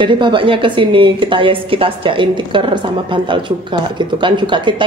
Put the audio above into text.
Jadi bapaknya ke sini, kita sediain tikar sama bantal juga gitu kan. Juga kita